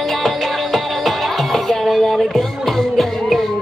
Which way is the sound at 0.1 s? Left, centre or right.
Centre.